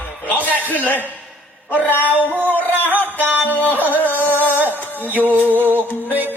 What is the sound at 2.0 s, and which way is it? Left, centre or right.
Music, right.